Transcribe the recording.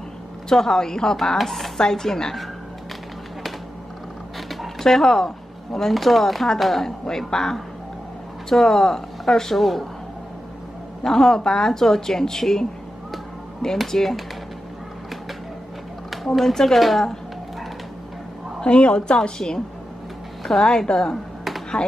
做好以后，把它塞进来。最后，我们做它的尾巴，做25，然后把它做卷曲连接。我们这个很有造型、可爱的海。